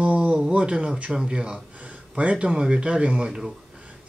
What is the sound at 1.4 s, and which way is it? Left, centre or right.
Speech, right.